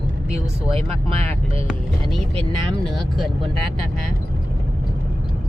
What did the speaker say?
วิวสวยมาก ๆ เลย อันนี้เป็นน้ำเหนือเขื่อนอุบลรัตน์นะคะ